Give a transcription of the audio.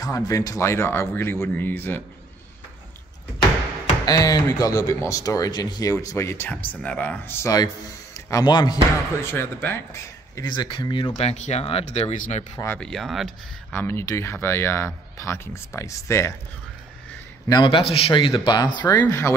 Can't ventilate it, I really wouldn't use it. And we've got a little bit more storage in here, which is where your taps and that are. So while I'm here, I'll quickly show you the back. It is a communal backyard. There is no private yard, and you do have a parking space there. Now I'm about to show you the bathroom. However,